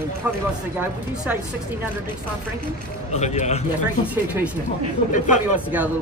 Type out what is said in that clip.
Probably wants to go, would you say 1600 next time, Frankie? Yeah. Yeah, Frankie said reasonable. But probably wants to go a little